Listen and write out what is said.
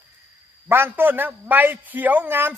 บางต้นนะใบเขียวงาม